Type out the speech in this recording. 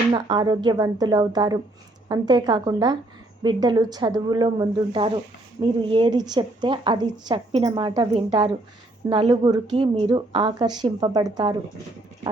ఆరోగ్యవంతులు అవుతారు. అంతేకాకుండా బిడ్డలు చదువులో ముందుంటారు. మీరు ఏది చెప్తే అది చెప్పిన మాట వింటారు. నలుగురికి మీరు ఆకర్షింపబడతారు.